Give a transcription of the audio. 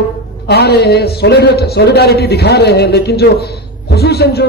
आ रहे हैं, सॉलिडारिटी दिखा रहे हैं, लेकिन जो खुसूसन जो